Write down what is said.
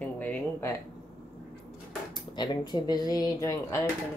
Waiting, but I've been too busy doing other things.